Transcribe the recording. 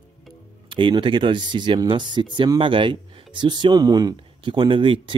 E nou te gentan di sizyèm nan, setyèm bagay, si w se yon moun ki konn rete.